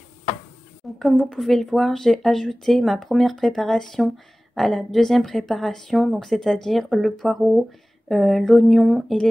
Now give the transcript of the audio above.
Donc, comme vous pouvez le voir, j'ai ajouté ma première préparation à la deuxième préparation, donc c'est-à-dire le poireau, l'oignon et les